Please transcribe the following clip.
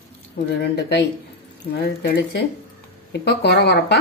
ஒரு 2 கை இந்த மாதிரி தெளித்து இப்போ கொர கொரப்பாக.